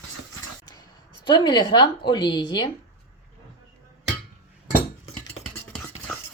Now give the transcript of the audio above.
100 мг олії.